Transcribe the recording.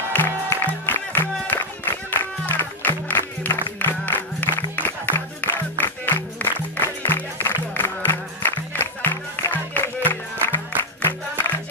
Começou era menina, não podia imaginar que passado tanto tempo ela iria se formar nessa dança guerreira.